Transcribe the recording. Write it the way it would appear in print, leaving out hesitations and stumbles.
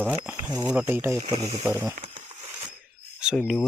தான் எவ்வளோ டைட்டாக எப்படி இருக்குது பாருங்கள். ஸோ இப்படி.